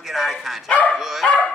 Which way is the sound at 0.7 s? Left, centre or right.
Left.